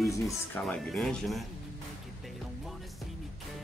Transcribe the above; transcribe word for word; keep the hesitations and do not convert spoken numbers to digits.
Em escala grande, né?